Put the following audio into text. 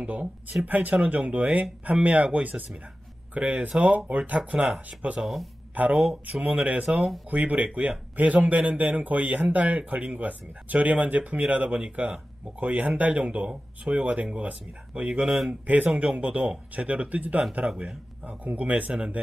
정도, 7, 8천원 정도에 판매하고 있었습니다. 그래서 옳다구나 싶어서 바로 주문을 해서 구입을 했고요. 배송되는 데는 거의 한 달 걸린 것 같습니다. 저렴한 제품이라다 보니까 뭐 거의 한 달 정도 소요가 된 것 같습니다. 뭐 이거는 배송 정보도 제대로 뜨지도 않더라고요. 궁금했었는데.